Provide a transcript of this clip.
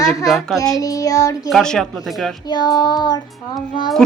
Bir daha kaç. Geliyor, Karşıya atla tekrar. geliyor. Havalı.